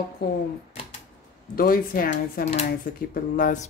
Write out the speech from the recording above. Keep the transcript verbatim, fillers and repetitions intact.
Com dois reais a mais aqui pelo laço.